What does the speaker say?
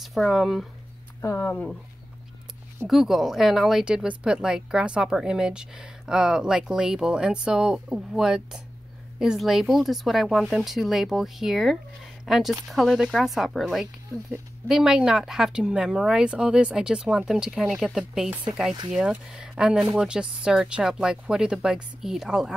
From Google, and all I did was put like grasshopper image, like label. And so what is labeled is what I want them to label here, and just color the grasshopper. Like, they might not have to memorize all this. I just want them to kind of get the basic idea, and then we'll just search up like, what do the bugs eat? I'll